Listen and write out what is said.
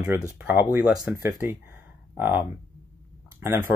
There's probably less than 50. And then for